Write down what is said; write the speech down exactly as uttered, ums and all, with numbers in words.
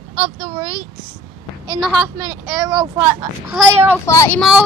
Of the roots in the Hoffman Aero Hero forty mode.